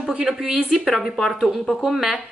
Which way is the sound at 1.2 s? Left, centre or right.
Centre.